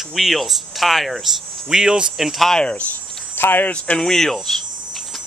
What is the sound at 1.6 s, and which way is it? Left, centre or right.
Speech, centre.